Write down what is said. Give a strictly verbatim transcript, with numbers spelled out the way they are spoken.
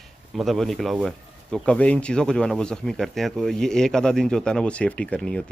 मतलब वो निकला हुआ है। तो कौवे इन चीज़ों को जो है ना वो ज़ख्मी करते हैं। तो ये एक आधा दिन जो होता है ना वो सेफ्टी करनी होती है।